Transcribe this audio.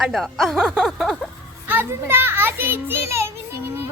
കണ്ടോ? അതെന്താ ആ ചേച്ചിയില്ലേ? പിന്നെ.